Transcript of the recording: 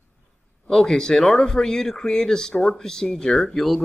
Okay, so in order for you to create a stored procedure, you will